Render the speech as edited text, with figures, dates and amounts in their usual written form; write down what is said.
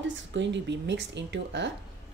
This is going to be mixed into a